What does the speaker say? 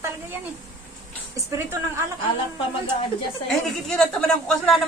Talaga yan eh. Espiritu ng alak. Alak pa mag-a-adjust sa'yo. Eh, hindi kita taman ang kukas, wala.